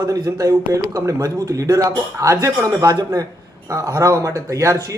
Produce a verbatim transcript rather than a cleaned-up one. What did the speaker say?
જનતા એવું કહેલું કે અમને મજબૂત લીડર આપો. આજે પણ અમે ભાજપને હરાવવા માટે તૈયાર છીએ.